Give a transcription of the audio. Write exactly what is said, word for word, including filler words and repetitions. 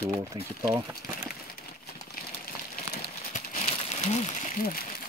Cool. Thank you, Paul. Oh, yeah.